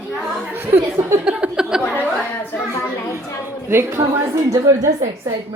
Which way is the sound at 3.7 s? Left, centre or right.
Right.